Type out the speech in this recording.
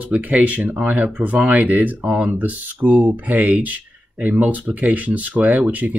Multiplication, I have provided on the school page a multiplication square which you can